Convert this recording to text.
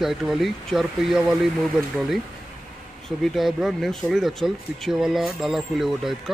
Height वाली चार पहिया वाली मूवेबल ट्रॉली, सभी tyre brand new, solid axle, पीछे वाला डाला खुले वो टाइप का।